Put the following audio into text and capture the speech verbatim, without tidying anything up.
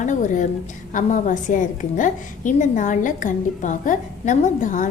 ஒரு அமாவாசையாக இருக்குங்க. இந்த நாளில் கண்டிப்பாக நம்ம தானம்.